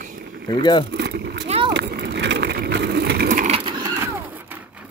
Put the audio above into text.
Here we go. No.